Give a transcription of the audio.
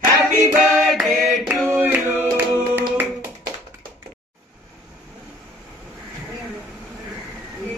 Happy birthday to you.